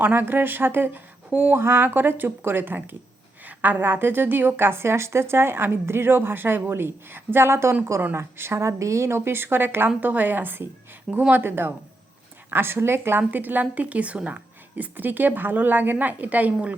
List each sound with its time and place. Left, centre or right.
0.0 s a woman's voice: right